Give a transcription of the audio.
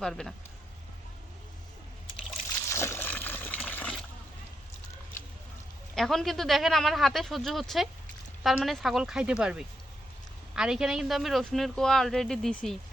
পারবে না। এখন কিন্তু দেখেন আমার হাতে সহ্য হচ্ছে, তার মানে ছাগল খাইতে পারবে। আর এখানে কিন্তু আমি রসুনের কোয়া অলরেডি দিছি।